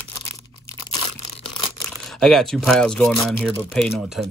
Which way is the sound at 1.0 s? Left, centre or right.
Centre.